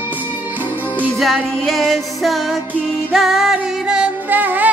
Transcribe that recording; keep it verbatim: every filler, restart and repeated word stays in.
이 자리에서 기다리는데.